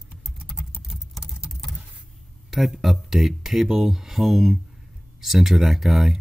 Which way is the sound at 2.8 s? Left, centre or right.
Centre.